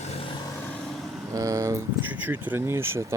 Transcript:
Чуть-чуть раніше.